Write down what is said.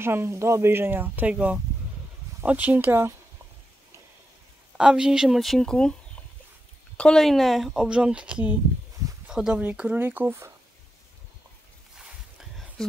Zapraszam do obejrzenia tego odcinka. A w dzisiejszym odcinku kolejne obrządki w hodowli królików.